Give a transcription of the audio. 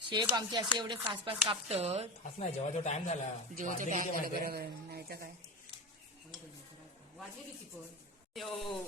Shape आमचे असे एवढे फास्ट फास्ट कापतात. खास नाही, जेव्हा तो टाइम झाला. वाजले किती जेवायचा टाइम झाला. माहितीये? बरोबर, नाही तर काय. वाजले किती पण? हो.